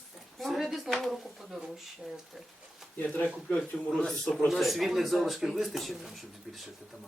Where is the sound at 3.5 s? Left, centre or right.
Centre.